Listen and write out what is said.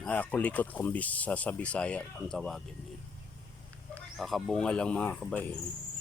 Kulikot kung sa Bisaya kung tawagin. Kakabunga lang mga kabay.